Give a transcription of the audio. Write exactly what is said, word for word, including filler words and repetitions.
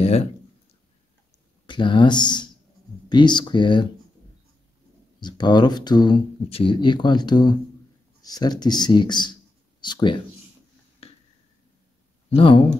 Plus b square the power of two, which is equal to thirty-six square. Now.